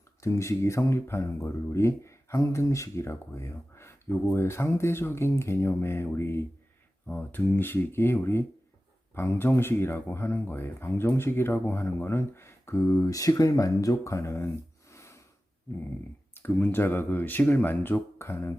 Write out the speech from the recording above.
등식이 성립하는 거를 우리 항등식이라고 해요. 요거의 상대적인 개념의 우리 등식이 우리 방정식이라고 하는 거예요. 방정식이라고 하는 거는 그 식을 만족하는 그 문자가 그 식을 만족하는.